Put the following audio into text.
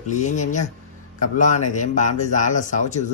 Lý anh em nhé. Cặp loa này thì em bán với giá là 6,5 triệu.